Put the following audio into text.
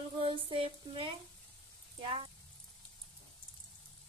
गोल shape में। या।